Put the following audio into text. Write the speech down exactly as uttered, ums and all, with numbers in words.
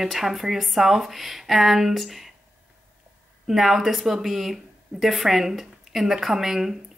Time for yourself. And now this will be different in the coming.